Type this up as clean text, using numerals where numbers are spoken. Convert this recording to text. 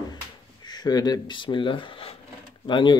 Şöyle bismillah. Lan yok.